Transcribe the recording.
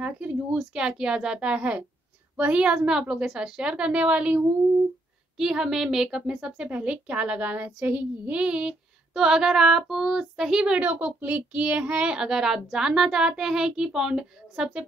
आखिर यूज़ क्या किया जाता है, वही आज मैं आप लोगों के साथ शेयर करने वाली हूँ कि हमें मेकअप में सबसे पहले क्या लगाना चाहिए। तो अगर आप सही वीडियो को क्लिक किए हैं, अगर आप जानना चाहते हैं कि सबसे